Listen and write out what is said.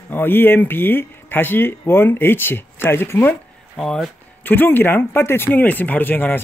EMB-1H. 자, 이 제품은 조종기랑 배터리 충전기만 있으면 바로 주행 가능하십니다.